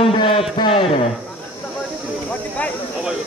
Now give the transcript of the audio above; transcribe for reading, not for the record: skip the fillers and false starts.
12।